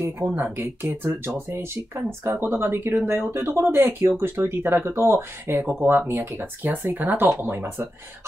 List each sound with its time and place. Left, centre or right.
0.4 s speech: right
2.3 s speech: right